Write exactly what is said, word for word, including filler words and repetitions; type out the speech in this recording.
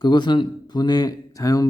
그것은 분해 자연.